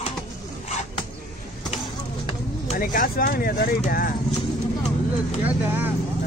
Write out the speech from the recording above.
அன்னைக்கு காசு வாங்கினியா துறையிட்டா? இல்லை, கேட்டேன்.